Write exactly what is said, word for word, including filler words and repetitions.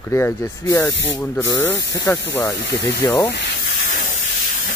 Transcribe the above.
그래야 이제 수리할 부분들을 체크할 수가 있게 되죠.